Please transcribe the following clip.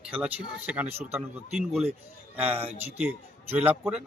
খেলা ছিল, সেখানে সুলতাননগর 3 গোলে জিতে জয়লাভ করেন।